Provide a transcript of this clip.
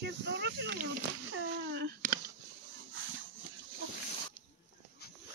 이게 떨어지는 걸 어떡해.